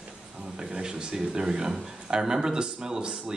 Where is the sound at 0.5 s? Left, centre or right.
Right.